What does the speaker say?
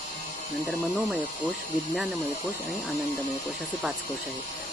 नंतर मनोमय कोश, विज्ञानमय कोश आणि आनंदमय कोश असे पाच कोश आहेत.